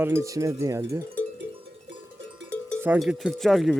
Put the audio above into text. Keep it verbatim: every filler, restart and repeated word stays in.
İçine geldi. Sanki tüccar gibi.